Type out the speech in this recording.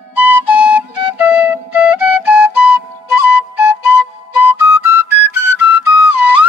(no speech)